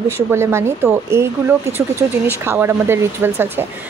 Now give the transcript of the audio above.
বিশু বলে মানি। তো এইগুলো কিছু কিছু জিনিস খাওয়ার আমাদের রিচুয়ালস আছে।